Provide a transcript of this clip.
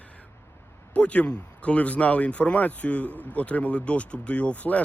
Потім, коли взнали інформацію, отримали доступ до його флеш.